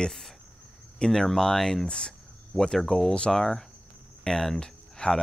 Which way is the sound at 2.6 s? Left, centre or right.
Centre.